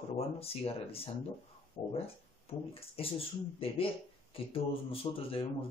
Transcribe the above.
Peruano siga realizando obras públicas. Eso es un deber que todos nosotros debemos.